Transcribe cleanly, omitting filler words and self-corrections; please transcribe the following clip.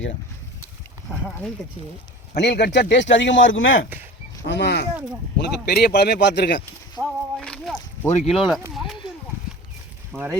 அணில் கட்சி. அணில் கடிச்சா டேஸ்ட் அதிகமாக இருக்குமே. ஆமாம், உனக்கு பெரிய பழமே பார்த்துருக்கேன். வா வா வா, இங்க வா. 1 கிலோவில். மறை.